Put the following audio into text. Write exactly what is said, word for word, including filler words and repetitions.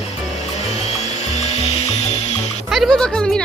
Hadi bul bakalım.